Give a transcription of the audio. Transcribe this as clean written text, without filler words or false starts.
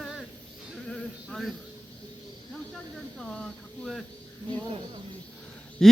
아유, 그냥 짜리라니까 자꾸 왜.